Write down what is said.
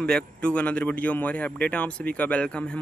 Back to another video Maurya update, आप सभी का welcome है।